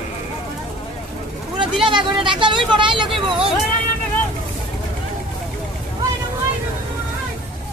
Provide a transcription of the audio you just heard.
পুরো দিলা bag doctor ওই বড় আইলো।